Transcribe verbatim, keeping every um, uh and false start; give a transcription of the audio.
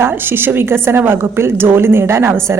ശിശുവികസന വകുപ്പിൽ ജോലി നേടാൻ അവസരം.